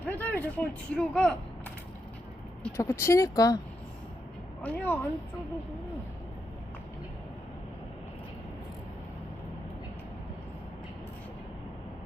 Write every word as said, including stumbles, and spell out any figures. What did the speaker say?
페달이 자꾸 뒤로 가. 자꾸 치니까. 아니야, 안 쳐도.